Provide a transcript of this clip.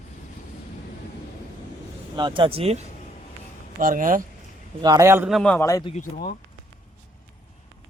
நல்லா வச்சாச்சு பாருங்க. இதுக்கு அடையாளத்துக்கு நம்ம வலையை தூக்கி வச்சுருவோம்.